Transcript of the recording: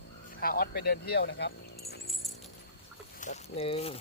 พาออสไปเดินเที่ยวนะครับ แป๊บหนึ่ง